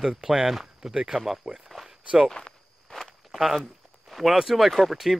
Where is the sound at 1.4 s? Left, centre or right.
Right.